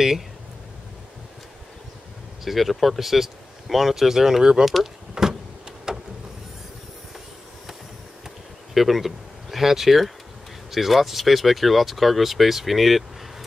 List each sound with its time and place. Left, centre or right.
2.4 s speech: centre
5.1 s power windows: centre
5.9 s vehicle: centre
8.7 s speech: centre